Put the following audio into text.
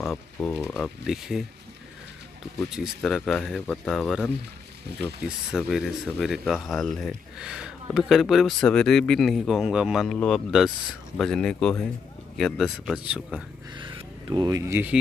आपको आप दिखे तो कुछ इस तरह का है वातावरण, जो कि सवेरे सवेरे का हाल है। अभी करीब करीब सवेरे भी नहीं कहूँगा, मान लो अब 10 बजने को है या 10 बज चुका है। तो यही।